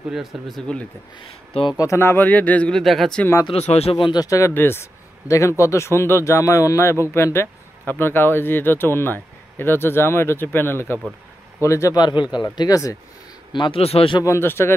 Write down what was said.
Courier সার্ভিসের গলিতে। তো কথা না বাড়িয়ে ড্রেসগুলি দেখাচ্ছি। মাত্র 650 টাকার ড্রেস। দেখেন কত সুন্দর জামায়, ওড়না এবং প্যান্টে আপনার এটা হচ্ছে ওড়নায়, এটা হচ্ছে জামা, এটা হচ্ছে প্যানেলের কাপড়, কলিজা পার্পেল কালার, ঠিক আছে? মাত্র 650 টাকা।